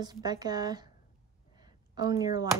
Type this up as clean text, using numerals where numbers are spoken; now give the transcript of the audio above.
Becca, Own Your Life.